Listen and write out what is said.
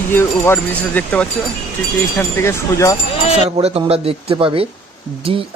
যে ওভার ব্রিজটা দেখতে পাচ্ছ, ঠিক এইখান থেকে সোজা আসার পরে তোমরা দেখতে পাবে।